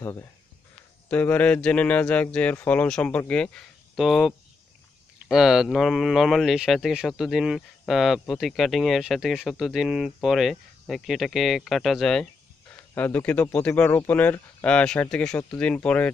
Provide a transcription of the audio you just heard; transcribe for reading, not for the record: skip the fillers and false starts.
হবে। তো এবারে জেনে নেওয়া যাক যে এর ফলন সম্পর্কে। তো নর্মালি 60 থেকে 70 দিন প্রতি কাটিংয়ের 60 থেকে 70 দিন পরে এটাকে কাটা যায়। দুঃখিত, প্রতিবার রোপণের 60 থেকে 70 দিন পরে।